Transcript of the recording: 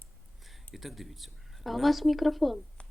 І так, дивіться. А у вас мікрофон.